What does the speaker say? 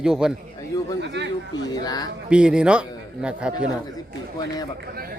อายุเพิ่น อายุเพิ่นก็สิอยู่ปีนี่ละ ปีนี้เนาะนะครับพี่น้อง ก็สิปีกว่าแน่บัก